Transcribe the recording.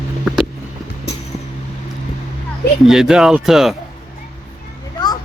7-6.